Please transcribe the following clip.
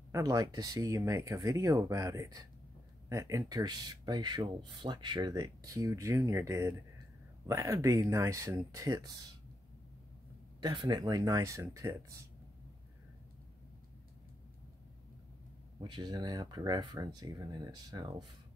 I'd like to see you make a video about it. That interspatial flexure that Q Jr. did. That would be nice and tits. Definitely nice and tits. Which is an apt reference even in itself.